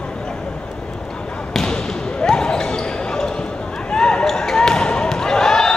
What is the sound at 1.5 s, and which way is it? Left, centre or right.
Basketball bounce, centre.